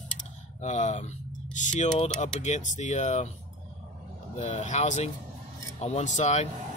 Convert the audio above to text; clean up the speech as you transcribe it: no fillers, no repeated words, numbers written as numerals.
Shield up against the housing on one side.